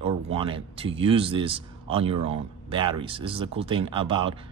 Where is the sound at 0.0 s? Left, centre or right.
Centre.